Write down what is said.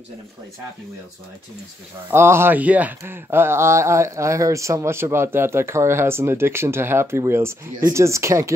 In and plays Happy Wheels while I tune his guitar. Ah, yeah. I heard so much about that. That Carter has an addiction to Happy Wheels. Yes, he just can't get.